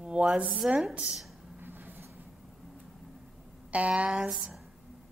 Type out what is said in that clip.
Wasn't as